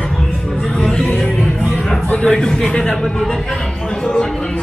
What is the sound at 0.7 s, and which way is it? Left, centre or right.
Music, centre.